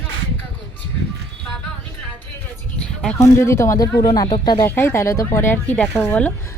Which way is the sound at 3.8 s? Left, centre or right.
Left.